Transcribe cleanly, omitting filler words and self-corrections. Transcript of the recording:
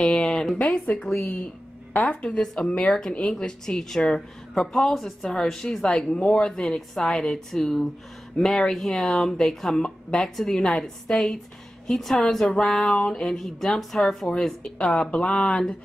And basically, after this American English teacher proposes to her, she's like more than excited to marry him. They come back to the United States. He turns around and he dumps her for his blonde.